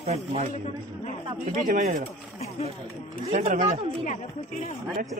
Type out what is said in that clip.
बीच में जा, सेंटर में जा।